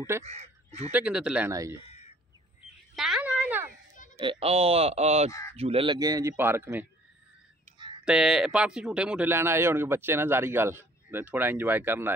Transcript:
جھوٹے، جھوٹے کیہدے تے لین آئے جے؟ نہ، نہ، نہ۔ ایہہ آ جھولے لگے ہیں جی پارک میں۔ تے پارک چ جھوٹے موٹے لین آئے ہون گے بچے نا، ظاہری گل، تے تھوڑا انجوائے کرن آئے۔